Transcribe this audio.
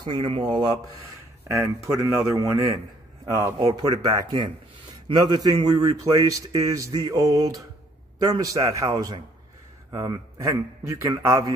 Clean them all up and put another one in, or put it back in. Another thing we replaced is the old thermostat housing. And you can obviously